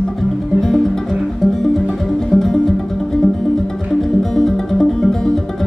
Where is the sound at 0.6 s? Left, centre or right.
Centre.